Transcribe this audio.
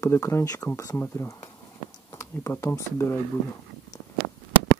Под экранчиком посмотрю. И потом собирать буду.